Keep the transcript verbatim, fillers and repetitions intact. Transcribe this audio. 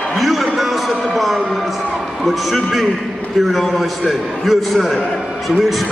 You have now set the bar on what, is, what should be here at Illinois State. You have set it. So we expect.